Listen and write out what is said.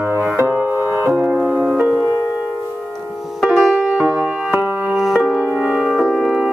(no speech)